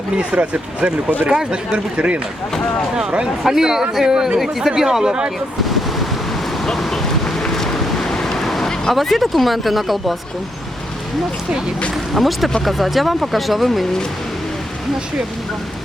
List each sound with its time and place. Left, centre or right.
0.2 s speech: right
1.3 s speech: right
2.0 s speech: right
3.4 s speech: centre
6.7 s vehicle: centre
8.9 s speech: centre
12.1 s speech: centre